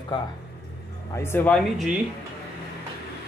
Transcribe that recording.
Cá. Aí você vai medir.